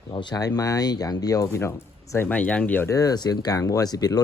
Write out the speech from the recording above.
เราใช้ไม้อย่างเดียวพี่น้องใส่ไม้อย่างเดียวเด้อเสียงกลางบ่ว่าสิเป็นรถ